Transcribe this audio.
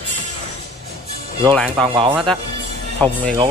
Gỗ lạng toàn bộ hết á. Thùng thì gỗ.